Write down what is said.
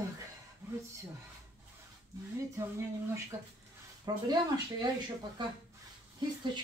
Так, вроде все. Видите, у меня немножко проблема, что я еще пока кисточку.